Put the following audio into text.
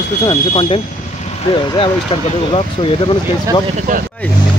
सोच्दैछौँ हामी चाहिँ कन्टेन्ट। त्यही भएर चाहिँ अब स्टार्ट गरिदिएको भ्लग। सो हेर्दै गर्नुहोस् गाइस भ्लग।